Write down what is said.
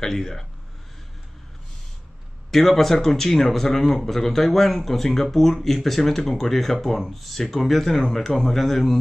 Calidad. ¿Qué va a pasar con China? Va a pasar lo mismo que pasó con Taiwán, con Singapur y especialmente con Corea y Japón. Se convierten en los mercados más grandes del mundo.